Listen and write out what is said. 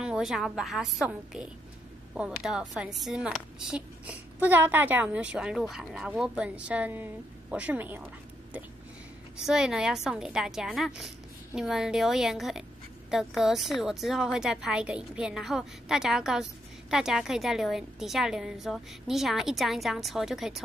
我想要把它送给我的粉丝们，不知道大家有没有喜欢鹿晗啦？我本身我是没有啦，对，所以呢要送给大家。那你们留言可以的格式，我之后会再拍一个影片，然后大家要告诉大家可以在留言底下留言说，你想要一张一张抽就可以抽。